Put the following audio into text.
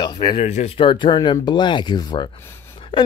It'll just start turning black. And